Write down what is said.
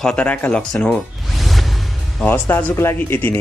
खतराका लक्षण हो। हस् त आजको लागि यति नै।